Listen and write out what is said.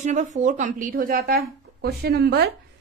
Number 4 complete हो जाता है। Question number